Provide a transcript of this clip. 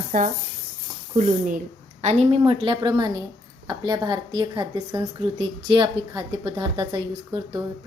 असा खुलून येईल. आणि मी म्हटल्याप्रमाणे आपल्या भारतीय खाद्यसंस्कृतीत जे आपण खाद्यपदार्थाचा यूज करतो.